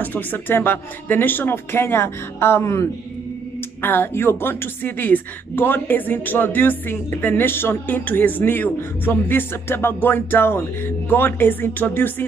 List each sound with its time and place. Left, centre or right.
0.0 s speech: left
3.8 s speech: left